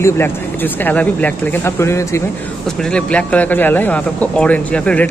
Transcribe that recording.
Black था, जो इसका एलॉय भी ब्लैक था, लेकिन अब 2023 में उस metallic black colour का जो एलॉय है वहाँ पे आपको ऑरेंज या फिर रेड।